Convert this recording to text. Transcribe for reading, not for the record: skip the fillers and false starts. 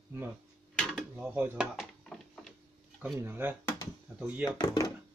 咁啊攞開咗啦。咁然後咧就到呢一步啦。